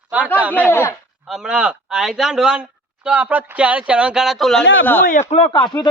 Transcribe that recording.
પણ તમે હમણાં આઈ જા ને ડોન, તો આપડે ચારે ચરણ ગાળા તો લડ અલ્યા, હું એકલો કાફી.